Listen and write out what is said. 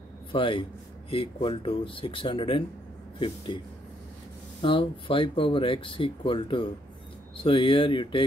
5 equal to 650. Now 5 power x equal to, so here you take